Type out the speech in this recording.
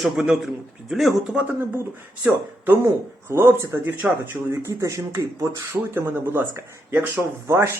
Щоб не отримати піздюлей, готувати не буду. Все. Тому, хлопці та дівчата, чоловіки та жінки, почуйте мене, будь ласка, якщо в вашій